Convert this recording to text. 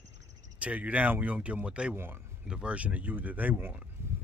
Tear you down when you don't give them what they want, the version of you that they want.